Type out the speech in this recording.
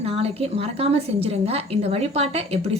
நாளைக்கு மறக்காம செஞ்சிருங்க. இந்த வழிபாட்டை எப்படி